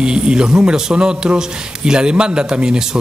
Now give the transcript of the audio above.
Y los números son otros y la demanda también es otra.